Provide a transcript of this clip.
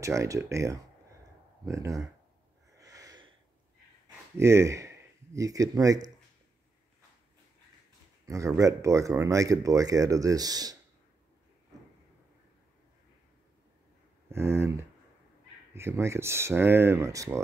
Change it now. But yeah, you could make like a Ratbike or a naked bike out of this, and you can make it so much lighter.